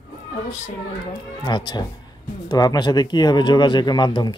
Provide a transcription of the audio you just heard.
অবশ্যই বলবো। আচ্ছা, তো আপনার সাথে কীভাবে যোগাযোগের মাধ্যম?